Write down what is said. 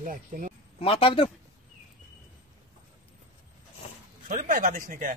মাথা ভিতর। শরীফ ভাই বাদিস নি কে?